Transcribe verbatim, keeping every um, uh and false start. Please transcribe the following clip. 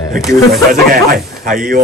叫上上升嘅，係係喎。